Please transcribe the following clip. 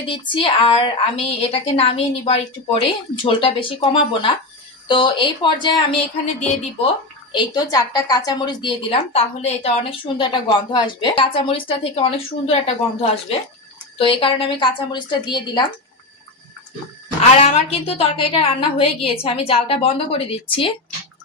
দিচ্ছি। আর আমি এটাকে নামিয়ে নিব আর একটু পরে, ঝোলটা বেশি কমাবো না। তো এই পর্যায়ে আমি এখানে দিয়ে দিব এই তো 4টা কাঁচামরিচ দিয়ে দিলাম, তাহলে এটা অনেক সুন্দর একটা গন্ধ আসবে। কাঁচামরিচটা থেকে অনেক সুন্দর একটা গন্ধ আসবে, তো এই কারণে আমি কাঁচামরিচটা দিয়ে দিলাম। আর আমার কিন্তু তরকারিটা রান্না হয়ে গিয়েছে, আমি জালটা বন্ধ করে দিচ্ছি।